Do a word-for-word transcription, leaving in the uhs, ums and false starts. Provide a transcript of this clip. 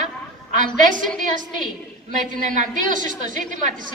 αν δεν συνδυαστεί με την εναντίωση στο ζήτημα της